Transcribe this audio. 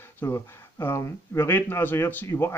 So, wir reden also jetzt über